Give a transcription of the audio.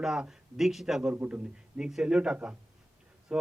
కూడా దీక్షిత కోరుకుంటుంది. నీకు సెల్యూట్ అక్క. సో.